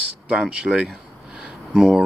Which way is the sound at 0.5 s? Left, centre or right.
Right.